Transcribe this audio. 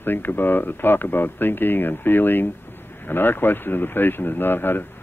Talk about thinking and feeling, and our question to the patient is not how to